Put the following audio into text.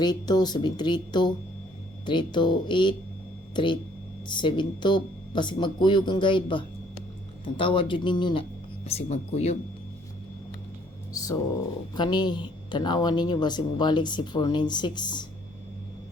32, 732, 328, 372. Basig magkuyog ang guide ba. Tantawa jud ninyo na. Basig magkuyog. So kani tanawa ninyo basig mobalik si 496.